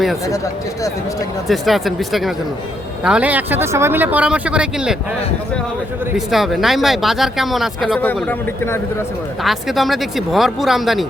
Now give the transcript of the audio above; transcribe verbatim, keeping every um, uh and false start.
আছে। চেষ্টা আছেন বিশটা কেনার জন্য। তাহলে একসাথে সবাই মিলে পরামর্শ করে কিনলেন, বিশটা হবে। নাইম ভাই, বাজার কেমন আজকে লক্ষ্য করলেন? মোটামুটি কেনার ভিতরে আছে বাজার। তা আজকে তো আমরা দেখছি ভরপুর আমদানি।